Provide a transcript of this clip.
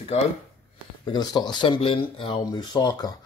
To go. We're going to start assembling our moussaka.